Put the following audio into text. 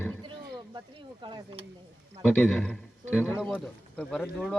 મટી જાય. દોરડો બોધો. ભરત દોરડો.